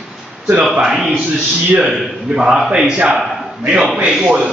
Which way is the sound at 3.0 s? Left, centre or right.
Right.